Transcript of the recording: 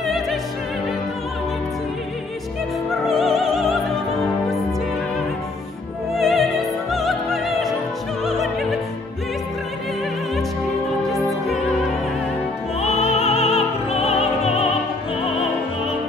Щебетанье птички в розовом кусте или сладкое журчание быстрой речки на песке. Как ровно, ровно.